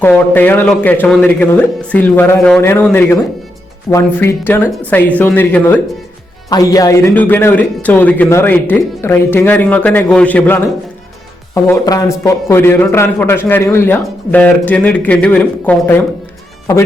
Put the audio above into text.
കോട്ടയാണ് ലൊക്കേഷൻ വന്നിരിക്കുന്നത്. സിൽവർ അരോണയാണ് വന്നിരിക്കുന്നത്. 1 ഫീറ്റ് ആണ് സൈസ് വന്നിരിക്കുന്നത്. 5000 രൂപയാണ് അവർ ചോദിക്കുന്ന റേറ്റ്. റേറ്റും കാര്യങ്ങളൊക്കെ നെഗോഷ്യബിൾ ആണ്. അപ്പോൾ കൊറിയറും ട്രാൻസ്പോർട്ടേഷൻ കാര്യങ്ങളില്ല, ഡയറക്റ്റ് തന്നെ എടുക്കേണ്ടി വരും കോട്ടയം. അപ്പോൾ.